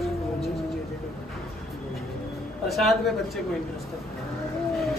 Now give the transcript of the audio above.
प्रसाद में बच्चे को इंटरेस्ट है।